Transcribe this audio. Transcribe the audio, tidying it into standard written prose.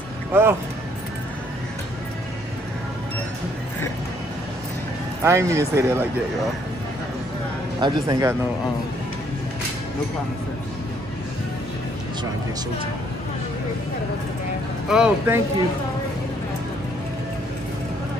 Oh. I ain't mean to say that like that, y'all. I just ain't got no common sense. Trying to get showtime. Oh, thank you.